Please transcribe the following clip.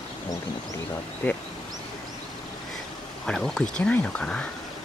大きな鳥居があって、あれ奥行けないのかな。